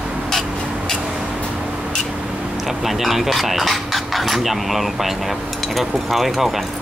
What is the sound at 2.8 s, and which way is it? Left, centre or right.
Cutlery, centre.